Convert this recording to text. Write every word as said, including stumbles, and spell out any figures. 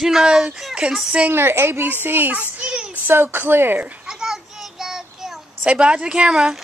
You know, can sing their A B Cs so clear. Say bye to the camera.